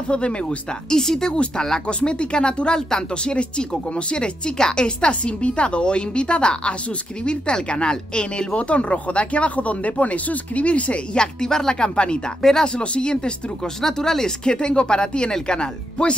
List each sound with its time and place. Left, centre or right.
0.1 s speech: left
0.9 s speech: centre
8.5 s speech: left
11.1 s speech: centre
12.4 s speech: centre
12.6 s speech: left
13.7 s speech: centre